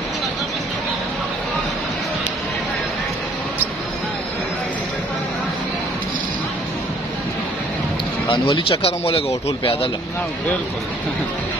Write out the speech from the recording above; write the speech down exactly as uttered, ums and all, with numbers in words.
خانولي چکر هم ولګو ټول پیاده. نه بالکل.